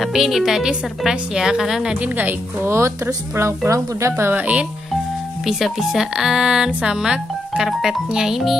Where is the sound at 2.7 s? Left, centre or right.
Right.